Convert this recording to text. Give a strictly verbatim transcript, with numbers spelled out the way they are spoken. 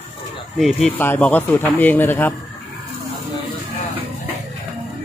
นี่พี่ตายบอกว่าสูตรทำเองเลยนะครับ